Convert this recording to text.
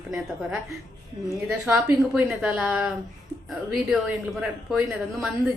ಪುರ ಇದ shopping ಪೋಯಿನದಲ್ಲ video ಎಂಗ್ಲು ಪೂರ ಪೋಯಿನದನ್ನು ಮಂದು.